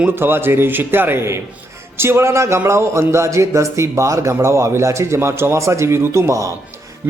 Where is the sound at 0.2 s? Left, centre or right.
Right.